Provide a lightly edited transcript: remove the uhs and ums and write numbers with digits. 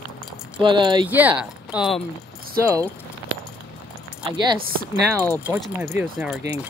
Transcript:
But yeah, so I guess now a bunch of my videos now are getting